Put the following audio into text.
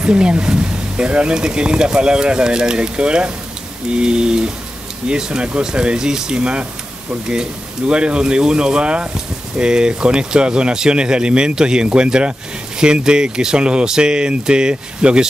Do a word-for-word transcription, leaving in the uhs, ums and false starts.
Realmente qué lindas palabras la de la directora y, y es una cosa bellísima porque lugares donde uno va eh, con estas donaciones de alimentos y encuentra gente que son los docentes, lo que